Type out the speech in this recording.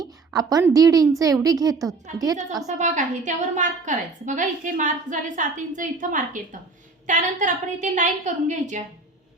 आपण 1.5 इंच एवढी घेत चौथा भाग आहे त्यावर मार्क करायचं. बघा, इथे मार्क झाले 7 इंच, इथं मार्क येतं. त्यानंतर आपण इथे लाईन करून घ्यायची आहे.